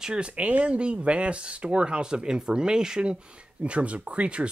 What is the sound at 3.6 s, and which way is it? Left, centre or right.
Speech, right.